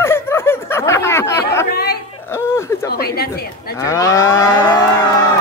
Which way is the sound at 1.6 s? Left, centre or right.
Left.